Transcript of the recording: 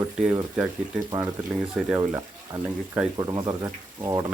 വെട്ടി വൃത്തിയാക്കിയിട്ട് പണിയെടുത്തിട്ടില്ലെങ്കിൽ ശരിയാവില്ല. അല്ലെങ്കിൽ കൈക്കോട്ടുമ്പോൾ തറച്ച ഓടനെ.